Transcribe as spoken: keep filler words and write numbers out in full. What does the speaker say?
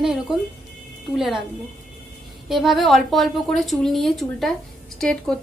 এরকম তুলে রাখবো। এভাবে অল্প অল্প করে চুল নিয়ে চুলটা স্ট্রেট করতে।